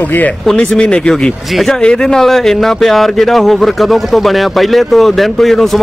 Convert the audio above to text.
हो गई है। 19 महीने की होगी। जी। अच्छा, एदे नाल इन्ना प्यार जेड़ा हो फिर कदों तो बनया? पहले तो दिन तो ही इहनूं?